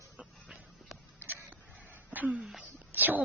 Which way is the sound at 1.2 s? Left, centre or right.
Right.